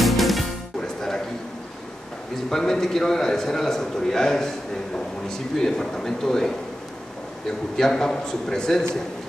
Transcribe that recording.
Por estar aquí. Principalmente quiero agradecer a las autoridades del municipio y departamento de Jutiapa su presencia.